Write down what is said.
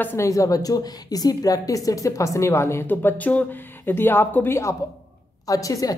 प्रश्न है इस बार बच्चों इसी प्रैक्टिस सेट से फंसने वाले हैं। तो बच्चों यदि आपको भी आप अच्छे से।